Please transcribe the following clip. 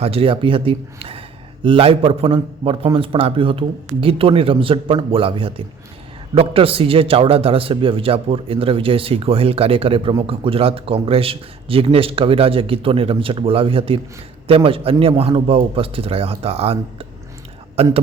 હાજરી આપી હતી. લાઈવ પરફોર્મન્સ પણ આપ્યું હતું. ગીતોની રમઝટ પણ બોલાવી હતી. ડૉક્ટર સીજે ચાવડા, ધારાસભ્ય વિજાપુર, ઇન્દ્ર વિજયસિંહ ગોહિલ, કાર્યકારી પ્રમુખ ગુજરાત કોંગ્રેસ, જિગ્નેશ કવિરાજે ગીતોની રમઝટ બોલાવી હતી. તેમજ અન્ય મહાનુભાવો ઉપસ્થિત રહ્યા હતા. આ અંત.